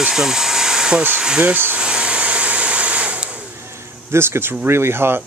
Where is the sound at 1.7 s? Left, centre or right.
Right.